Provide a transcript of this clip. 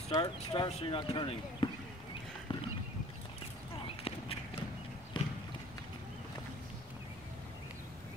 Start so you're not turning.